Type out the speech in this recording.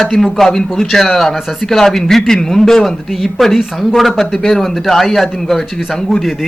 அதிமுகவின் பொதுச் செயலாளரான சசிகலாவின் வீட்டின் முன்பே வந்துட்டு இப்படி சங்கோட 10 பேர் வந்துட்டு அஇஅதிமுக கட்சிக்கு சங்கூதியது.